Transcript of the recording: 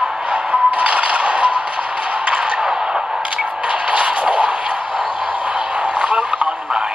Cloak online.